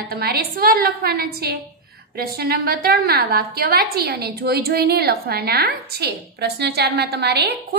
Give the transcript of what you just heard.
તમારે સ્વર લખવાના છે. પ્રશ્ન નંબર 3માં વાક્ય વાંચી અને જોઈ જોઈને લખવાના છે. પ્રશ્ન 4માં તમારે